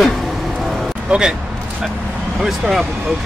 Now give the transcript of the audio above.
Okay. I always start off with okay.